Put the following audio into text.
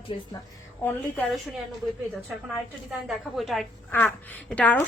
Dress না, only 1399 পেয়ে যাচ্ছে। এখন আরেকটা ডিজাইন দেখাবো, এটা আরো।